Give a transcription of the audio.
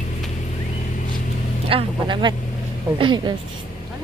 Ah, para ver. Ay, gracias.